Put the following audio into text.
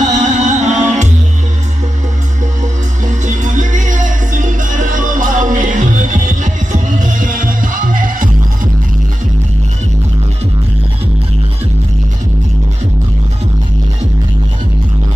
तुमची मुलगी लय सुंदर, मामी मुलगी लय सुंदर.